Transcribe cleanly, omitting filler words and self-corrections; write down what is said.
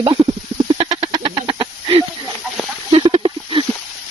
Ba?